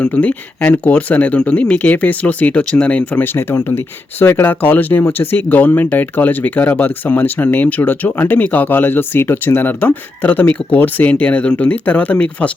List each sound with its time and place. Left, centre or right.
0.0 s speech: centre